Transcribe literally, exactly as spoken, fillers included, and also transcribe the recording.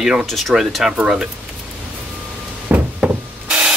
You don't destroy the temper of it.